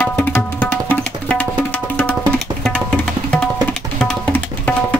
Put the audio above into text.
(no speech)